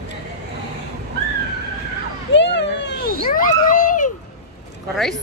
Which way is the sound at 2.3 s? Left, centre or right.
Left.